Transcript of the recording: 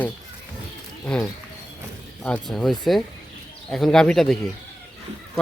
হ্যাঁ, আচ্ছা হয়েছে। এখন গাভীটা দেখি।